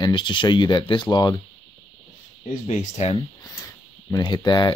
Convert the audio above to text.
And just to show you that this log is base 10, I'm going to hit that.